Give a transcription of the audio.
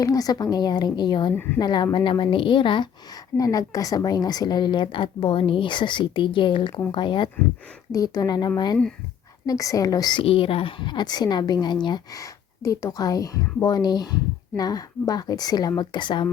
Nga sa pangyayaring iyon, nalaman naman ni Ira na nagkasabay nga sila Lilet at Bonnie sa city jail, kung kaya't dito na naman nagselos si Ira at sinabi nga niya dito kay Bonnie na bakit sila magkasama.